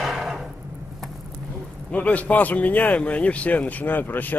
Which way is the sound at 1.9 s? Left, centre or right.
Centre.